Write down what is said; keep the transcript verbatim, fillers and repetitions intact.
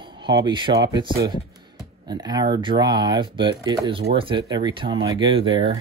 Hobby shop. It's a an hour drive, but it is worth it every time I go there.